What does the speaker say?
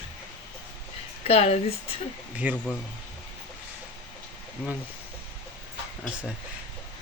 काळं दिसत. हिरवं मग असं आहे.